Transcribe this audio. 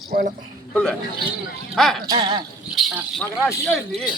வேணாம். சொல்லு. மகராசியா இல்லையே?